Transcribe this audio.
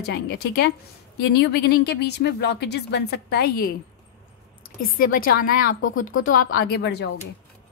जाएंगे, ठीक है। ये न्यू बिगिनिंग के बीच में ब्लॉकेजेस बन सकता है, ये इससे बचाना है आपको खुद को, तो आप आगे बढ़ जाओगे।